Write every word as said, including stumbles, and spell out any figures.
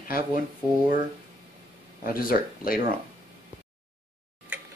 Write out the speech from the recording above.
Have one for a dessert later on.